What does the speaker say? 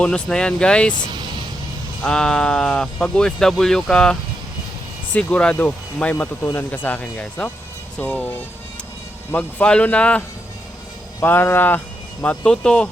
Bonus na yan, guys. Pag OFW ka, sigurado may matutunan ka sa akin, guys, no? So, mag-follow na para matuto.